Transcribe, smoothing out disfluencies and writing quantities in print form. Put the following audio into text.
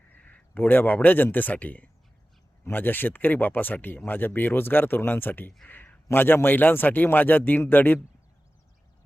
भोळ्या बाबड्या जनतेसाठी, माझ्या शेतकरी बापासाठी, माझ्या बेरोजगार तरुणांसाठी, माझ्या महिलांसाठी, माझ्या दीनदलित.